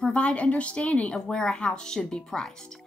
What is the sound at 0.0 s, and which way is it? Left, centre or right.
Speech, left.